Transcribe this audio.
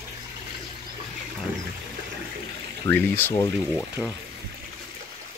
and release all the water.